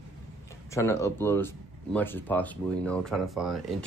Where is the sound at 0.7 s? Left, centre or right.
Centre.